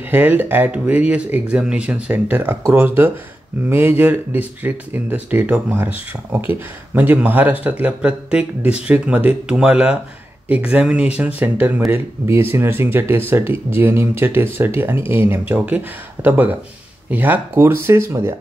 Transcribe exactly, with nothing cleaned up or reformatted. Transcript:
Held at various examination center across the major districts in the state of Maharashtra. Okay, म्हणजे महाराष्ट्रातल्या प्रत्येक डिस्ट्रिक्टमध्ये तुम्हाला examination centre मिळेल बी S C नर्सिंगच्या टेस्टसाठी, G N एमच्या टेस्टसाठी आणि ए एन एमच्या. ओके, आता बघा, ह्या कोर्सेसमध्ये.